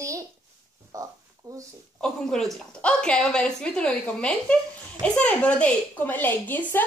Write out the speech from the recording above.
Sì, o così. O con quello girato. Ok, va bene, scrivetelo nei commenti. E sarebbero dei come leggings.